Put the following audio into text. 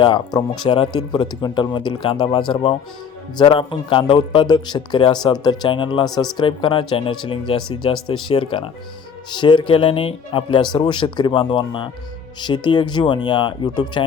या प्रमुख शहरातील प्रति क्विंटलमधील कांदा बाजारभाव. जर आपण कांदा उत्पादक शेतकरी असाल तर चॅनलला सबस्क्राईब करा, चॅनलची लिंक जास्तीत जास्त शेअर करा. शेअर केल्याने आपल्या सर्व शेतकरी बांधवांना शेती एक जीवन या यूट्यूब चॅनल.